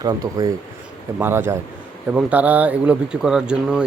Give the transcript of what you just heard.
আক্রান্ত হয়ে মারা যায় এবং তারা এগুলো বিক্রি করার জন্য।